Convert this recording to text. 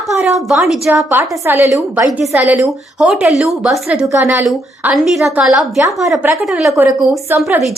వ్యాపార, వాణిజ్య, పాఠశాలలు, వైద్యశాలలు, హోటళ్లు, వస్త్ర దుకాణాలు, అన్ని రకాల వ్యాపార ప్రకటనల కొరకు సంప్రదించండి.